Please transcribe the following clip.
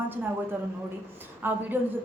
ರೋಮಾಂಚನ ಆಗೋಯ್ತು ಅವ್ರನ್ನ ನೋಡಿ. ಆ ವಿಡಿಯೋ.